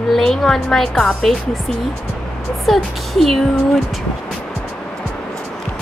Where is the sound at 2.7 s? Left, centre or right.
Centre.